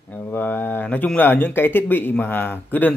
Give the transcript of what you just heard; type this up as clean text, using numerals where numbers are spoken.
Và nói chung là những cái thiết bị mà cứ đơn.